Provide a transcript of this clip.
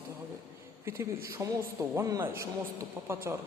হবে। পৃথিবীর সমস্ত অন্যায়, সমস্ত পাপাচার।